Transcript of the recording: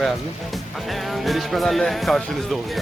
Beğendim. Gelişmelerle karşınızda olacağım.